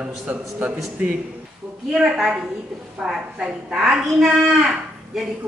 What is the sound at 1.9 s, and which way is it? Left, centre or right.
A woman's voice, centre.